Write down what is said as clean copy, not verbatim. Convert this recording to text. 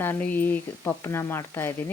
ನಾನು ಈ ಪಪ್ಪನ್ನ ಮಾಡ್ತಾಯಿದ್ದೀನಿ.